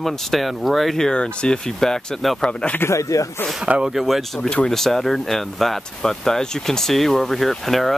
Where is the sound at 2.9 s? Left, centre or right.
Left.